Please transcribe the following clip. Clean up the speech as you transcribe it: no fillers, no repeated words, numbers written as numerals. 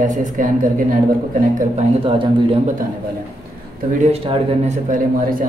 कैसे स्कैन करके नेटवर्क को कनेक्ट कर पाएंगे, तो आज हम वीडियो में बताने वाले हैं। तो वीडियो स्टार्ट करने से पहले हमारे चैनल।